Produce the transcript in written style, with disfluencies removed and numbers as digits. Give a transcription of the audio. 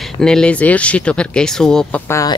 nell'esercito perché suo papà